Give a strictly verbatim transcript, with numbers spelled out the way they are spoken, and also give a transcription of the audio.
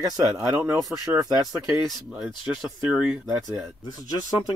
Like I said, I don't know for sure if that's the case. It's just a theory. That's it. This is just something